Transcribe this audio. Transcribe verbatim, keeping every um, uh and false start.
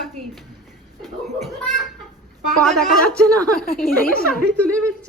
পা দেখা যাচ্ছে না, শাড়ি তুলে ফেলছে।